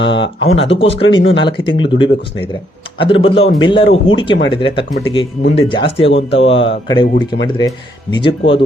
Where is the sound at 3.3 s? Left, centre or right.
Left.